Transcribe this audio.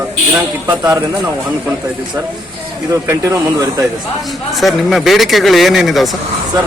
ದಿನಾಂಕ 26ರಿಂದ ನಾವು ಹಮ್ಮಿಕೊಳ್ತಾ ಇದ್ದೀವಿ ಸರ್. ಇದು ಕಂಟಿನ್ಯೂ ಮುಂದುವರಿತಾ ಇದೆ ಸರ್. ಸರ್, ನಿಮ್ಮ ಬೇಡಿಕೆಗಳು ಏನೇನಿದಾವೆ ಸರ್? ಸರ್.